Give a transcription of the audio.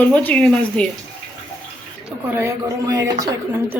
করবো চিংড়ি মাছ দিয়ে। তো কড়াইয়া গরম হয়ে গেছে, এখন আমি।